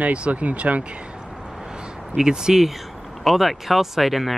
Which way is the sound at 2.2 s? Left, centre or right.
Centre.